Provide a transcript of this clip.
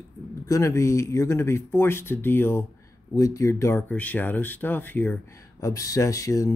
You're going to be forced to deal with your darker shadow stuff, your obsession.